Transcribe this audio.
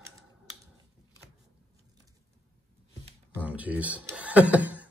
Oh, geez.